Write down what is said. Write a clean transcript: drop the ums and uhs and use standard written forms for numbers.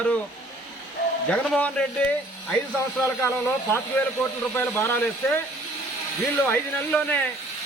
జగన్మోహన్ రెడ్డి 5 సంవత్సరాల కాలంలో 25,000 కోట్ల రూపాయల భారాలు వేస్తే వీళ్ళు 5 నెలల్లోనే